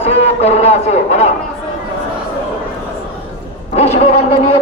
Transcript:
असो, करुणा असो, म्हणा. विश्ववंदनीय.